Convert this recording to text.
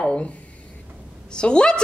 So let's